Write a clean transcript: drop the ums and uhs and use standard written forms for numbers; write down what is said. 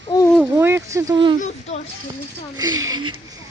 Ого, як це давно. Ну, дошки, не саме.